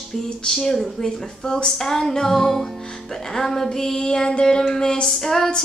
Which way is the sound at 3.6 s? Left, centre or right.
Centre.